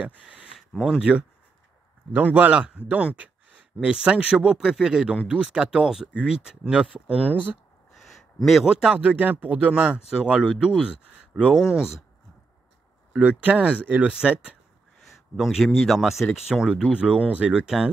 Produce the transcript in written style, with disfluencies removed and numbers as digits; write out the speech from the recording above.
Mon Dieu. Donc voilà, donc mes 5 chevaux préférés, donc 12, 14, 8, 9, 11. Mes retards de gain pour demain sera le 12, le 11, le 15 et le 7. Donc j'ai mis dans ma sélection le 12, le 11 et le 15.